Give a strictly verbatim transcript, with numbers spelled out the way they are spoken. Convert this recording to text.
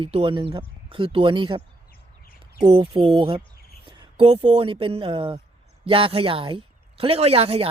อีกตัวหนึ่งครับ คือตัวนี้ครับ โกโฟครับ โกโฟนี่เป็นเอ่อยาขยายเขาเรียกว่ายาขยาย